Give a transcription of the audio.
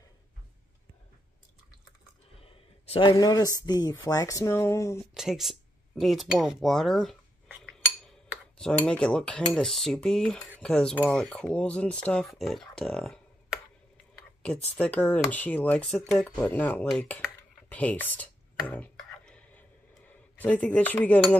So I've noticed the Flaxmill needs more water. So I make it look kind of soupy, because while it cools and stuff, it gets thicker, and she likes it thick, but not like paste, you know. So I think that should be good. And then